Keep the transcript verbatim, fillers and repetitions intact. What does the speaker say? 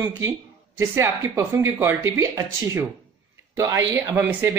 की, जिससे आपकी परफ्यूम की क्वालिटी भी अच्छी हो। तो आइए अब हम इसे।